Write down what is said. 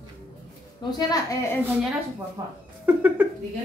Luciana, enseñar a su papá. Dígale.